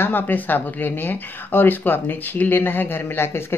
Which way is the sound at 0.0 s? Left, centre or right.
Left.